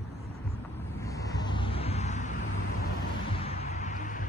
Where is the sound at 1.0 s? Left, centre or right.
Centre; by 2.4 s left.